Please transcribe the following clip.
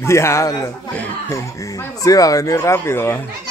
Diablo. Sí, va a venir rápido.